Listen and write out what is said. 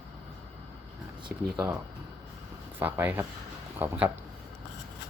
คลิปนี้ก็ ฝากไว้ครับ ขอบคุณครับ